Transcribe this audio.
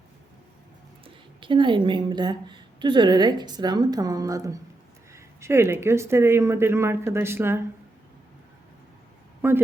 Kenar ilmeğimi de düz örerek sıramı tamamladım. Şöyle göstereyim modelimi arkadaşlar.